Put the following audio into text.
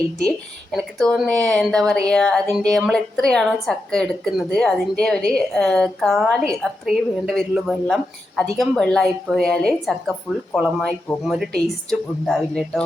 എനിക്ക് തോന്നുന്നത് എന്താ പറയുക, അതിന്റെ നമ്മൾ എത്രയാണോ ചക്ക എടുക്കുന്നത് അതിന്റെ ഒരു കാല് അത്രയേ വേണ്ടി വരുള്ളൂ വെള്ളം. അധികം വെള്ളമായിപ്പോയാൽ ചക്ക ഫുൾ കുളമായി പോകും, ഒരു ടേസ്റ്റും ഉണ്ടാവില്ല കേട്ടോ.